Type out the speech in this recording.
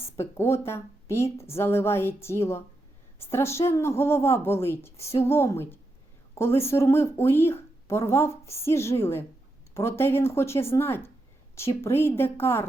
Спекота, піт заливає тіло. Страшенно голова болить, всю ломить. Коли сурмив у ріг, порвав всі жили. Проте він хоче знать, чи прийде Карло.